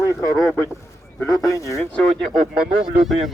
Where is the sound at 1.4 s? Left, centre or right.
Left.